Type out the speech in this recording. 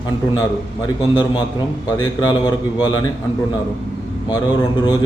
అంటున్నారు. మరికొందరు మాత్రం 10 ఎకరాల వరకు ఇవ్వాలని అంటున్నారు. మరో 2 రోజుల్లో.